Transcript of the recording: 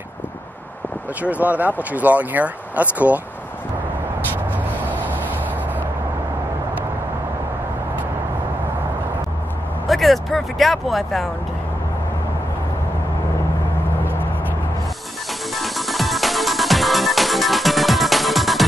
But sure, there's a lot of apple trees along here. That's cool. Look at this perfect apple I found.